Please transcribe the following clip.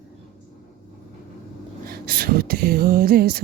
ಸುತೆ ಹೋದೆ.